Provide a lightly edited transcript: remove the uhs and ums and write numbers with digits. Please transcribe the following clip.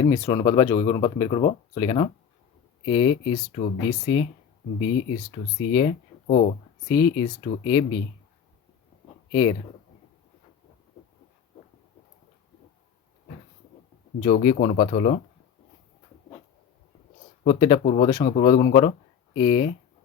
মিশ্র অনুপাত বা যৌগিক অনুপাত বের করবো। তো লিখে নাও, A is to BC, B is to CA O C is to AB এর যৌগিক অনুপাত হলো, প্রত্যেকটা পূর্বপদের সঙ্গে পূর্বপদ গুণ করো, এ।